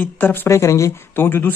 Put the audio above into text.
तरफ स्प्रे करेंगे तो जो दूसरी।